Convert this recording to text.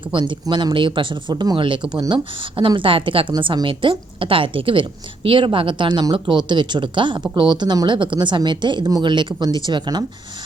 പൊന്തിക്കുമ്പോൾ നമ്മുടെ ഈ pressure foot മുകളിലേക്ക് പൊന്തും. അത് നമ്മൾ താഴത്തേക്കാക്കുന്ന സമയത്ത് അത് താഴത്തേക്ക് വരും. ഈ ഒരു ഭാഗത്താണ് നമ്മൾ ക്ലോത്ത് വെച്ച് കൊടുക്കുക. അപ്പോൾ ക്ലോത്ത് നമ്മൾ വെക്കുന്ന സമയത്ത് ഇത് മുകളിലേക്ക് പൊന്തിച്ച് വെക്കണം.